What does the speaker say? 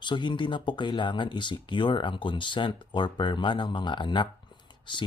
So hindi na po kailangan i-secure ang consent or perma ng mga anak.